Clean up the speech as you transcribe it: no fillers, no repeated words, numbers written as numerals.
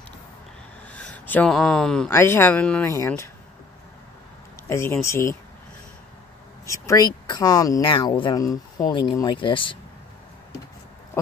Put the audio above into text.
So, I just have him in my hand, as you can see. He's pretty calm now that I'm holding him like this.